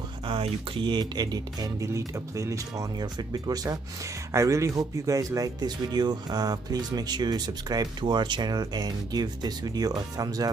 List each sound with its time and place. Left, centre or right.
0.3 s speech: right
1.8 s speech: right
3.2 s speech: right
4.3 s speech: right